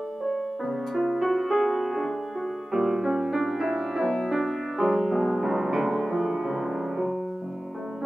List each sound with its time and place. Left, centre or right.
0.3 s music: centre